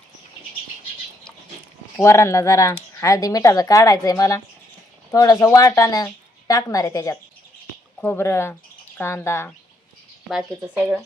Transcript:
पोरांना जरा हळदी मिठाचं काढायचं आहे मला. थोडंसं वाटाणं टाकणार आहे त्याच्यात, खोबरं, कांदा, बाकीचं सगळं.